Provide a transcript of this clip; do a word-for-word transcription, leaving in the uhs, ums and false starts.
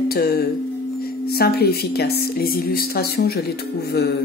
Euh, simple et efficace. Les illustrations, je les trouve euh,